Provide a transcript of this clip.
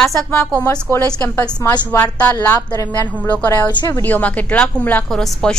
શાસકમાં commerce college કેમ્પસમાં જ વાર્તાલાપ દરમિયાન હુમલો કરાયો છે. વિડીયોમાં કેટલાક હુમલાખોરો સ્પષ્ટ.